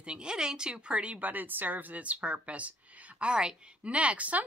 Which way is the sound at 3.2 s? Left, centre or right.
Right.